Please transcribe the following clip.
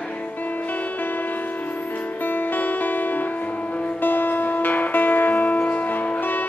(no speech)